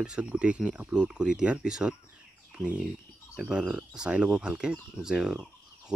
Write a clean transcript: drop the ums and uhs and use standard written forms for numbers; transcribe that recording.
পিছত গোটেইখিনি আপলোড কৰি দিয়াৰ পিছত আপুনি এবাৰ চাই ল'ব ভালকৈ যে।